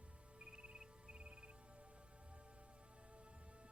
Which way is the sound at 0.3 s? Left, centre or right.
Right.